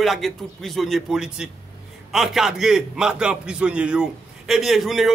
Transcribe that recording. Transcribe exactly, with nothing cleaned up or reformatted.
Lage tout prizonye politik, enkadre madan prizonye yo. Ebyen, jounen.